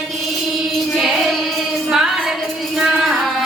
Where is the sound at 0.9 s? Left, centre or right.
Centre.